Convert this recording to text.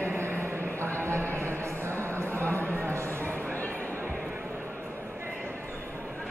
Актай, Казахстан, Аслан Курашев.